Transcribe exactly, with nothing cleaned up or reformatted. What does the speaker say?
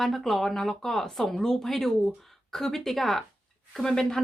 บ้านพักร้อนนะแล้วก็ส่งรูปให้ดู คือพี่ติ๊กอะคือมันเป็นถ